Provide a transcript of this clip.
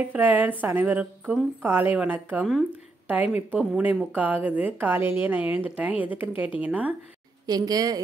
Friends, அனைவருக்கும் காலை வணக்கம். டைம் இப்போ 3:45 ஆகுது. காலையிலேயே நான் எழுந்துட்டேன். எதுக்குன்னு கேட்டிங்கன்னா, எங்கள்